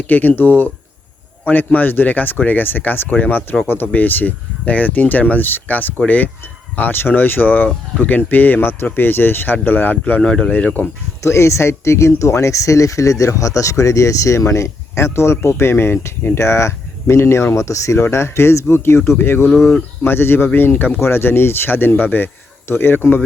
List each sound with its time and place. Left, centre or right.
0.1 s speech: left
10.8 s speech: left
11.2 s speech: left